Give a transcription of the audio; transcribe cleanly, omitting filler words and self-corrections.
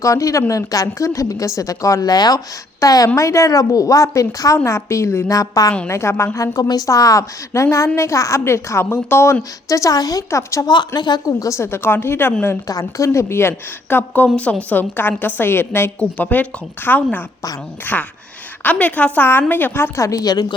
กรที่ดำเนินการขึ้นทะเบียนเกษตรกรแล้ว แต่ไม่ได้ระบุว่าเป็นข้าวนาปีหรือนาปังนะคะบางท่านก็ไม่ทราบ ดังนั้นนะคะอัปเดตข่าวเบื้องต้น จะจ่ายให้กับเฉพาะนะคะกลุ่มเกษตรกรที่ดำเนินการขึ้นทะเบียน กับกรมส่งเสริมการเกษตรในกลุ่มประเภทของข้าวนาปังค่ะ อัปเดตข่าวสารไม่อยากพลาดข่าวดีอย่าลืมกด